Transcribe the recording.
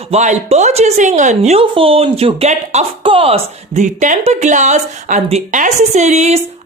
While purchasing a new phone, you get, of course, the tempered glass and the accessories.